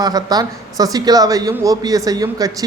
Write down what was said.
சசிகலாவையும் ஓபிஎஸ்ஸையும் கட்சி.